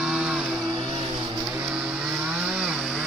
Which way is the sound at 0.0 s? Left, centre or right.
Centre.